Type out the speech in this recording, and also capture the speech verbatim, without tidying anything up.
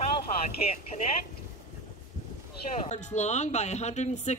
Talha can't connect. Sure. Yards long by one hundred six.